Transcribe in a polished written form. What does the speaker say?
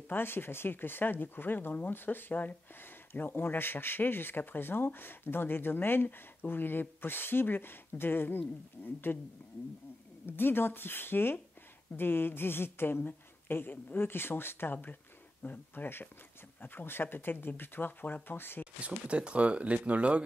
Pas si facile que ça à découvrir dans le monde social. Alors on l'a cherché jusqu'à présent dans des domaines où il est possible d'identifier des items, et eux qui sont stables. Voilà, appelons ça peut-être des butoirs pour la pensée. Est-ce que peut-être l'ethnologue